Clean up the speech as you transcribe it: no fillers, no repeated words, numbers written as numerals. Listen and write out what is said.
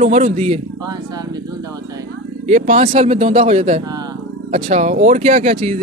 उम्र होती है? 5 साल में दोंदा होता है। ये 5 साल में दोंदा हो जाता है? हाँ। अच्छा, और क्या क्या चीज़?